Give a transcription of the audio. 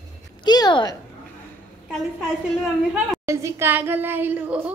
কি হ'ল? কালি চাইছিলো আমি। আজি কাৰ ঘৰলৈ আহিলো?